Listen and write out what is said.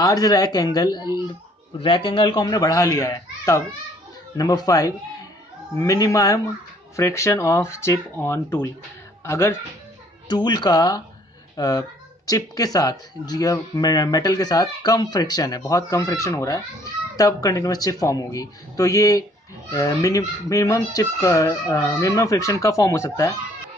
Large rack angle, rack angle को हमने बढ़ा लिया है तब। Number 5, minimum friction of chip on tool. अगर टूल का चिप के साथ या मेटल के साथ कम फ्रिक्शन है, बहुत कम फ्रिक्शन हो रहा है, तब continuous chip form होगी। तो ये मिनिमम चिप का मिनिमम फ्रिक्शन का फॉर्म हो सकता है।